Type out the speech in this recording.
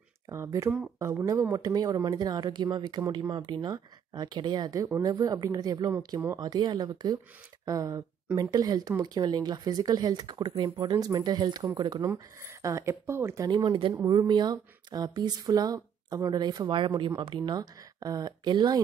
வெறும் உணவு மட்டுமே ஒரு மனிதன் ஆரோக்கியமாக வைக்க முடியுமா அப்படின்னா கிடையாது. உணவு அப்படிங்கிறது எவ்வளோ முக்கியமோ அதே அளவுக்கு மென்டல் ஹெல்த்தும் முக்கியம் இல்லைங்களா? ஃபிசிக்கல் ஹெல்த்துக்கு கொடுக்குற இம்பார்ட்டன்ஸ் மென்டல் ஹெல்த்துக்கும் கொடுக்கணும். எப்போ ஒரு தனி மனிதன் முழுமையாக பீஸ்ஃபுல்லாக அவனோட லைஃப்பை வாழ முடியும் அப்படின்னா எல்லா